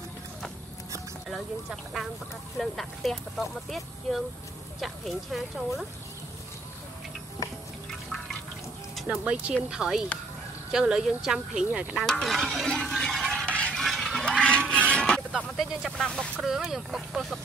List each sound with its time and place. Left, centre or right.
1.3 s speech: centre
9.1 s speech: centre
12.1 s speech: centre
13.0 s a sound: centre
13.5 s a sound: centre
13.7 s a sound: centre
14.9 s music: centre
15.5 s speech: centre
16.0 s speech: centre
16.4 s speech: centre